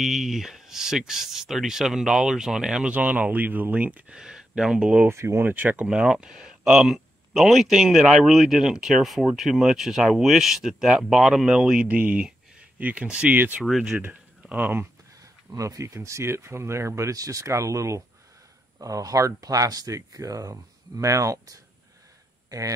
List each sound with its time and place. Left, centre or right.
0.0 s speech: centre
2.9 s speech: right
4.2 s speech: centre
5.0 s speech: right
5.4 s speech: right
5.9 s speech: centre
13.7 s speech: centre
15.5 s speech: right
18.8 s speech: right